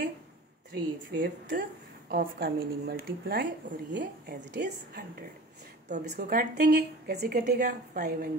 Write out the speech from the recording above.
3/5 of का meaning multiply और ये as it is 100। तो अब इसको काट देंगे, कैसे कटेगा? 5 1।